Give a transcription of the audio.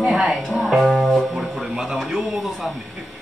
はい。俺これまだよう戻さんねん。